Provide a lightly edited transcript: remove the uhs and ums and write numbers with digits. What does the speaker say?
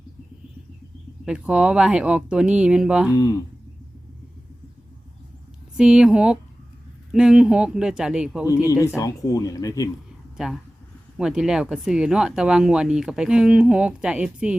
ไปขอว่าให้ออกตัวนี้แม่นบ่ อืม 4616เด้อจ้ะเลขพ่ออุทิศ มี เด้อจ้ะ สองคู่นี่แหละแม่พิมพ์ จ้ะงวดที่แล้วก็ซื้อเนาะแต่ว่างวดนี้ก็ไป16จ้ะ FC.